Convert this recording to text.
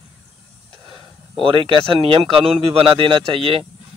और एक ऐसा नियम कानून भी बना देना चाहिए।